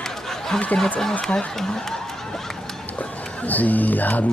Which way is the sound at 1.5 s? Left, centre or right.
Centre.